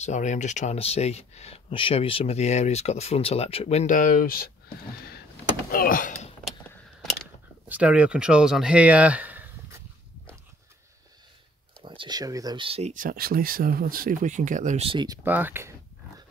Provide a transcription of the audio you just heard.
Sorry, I'm just trying to see. I'll show you some of the areas. Got the front electric windows. Stereo controls on here. I'd like to show you those seats actually, so let's see if we can get those seats back.